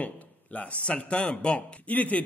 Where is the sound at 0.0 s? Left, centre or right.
Left.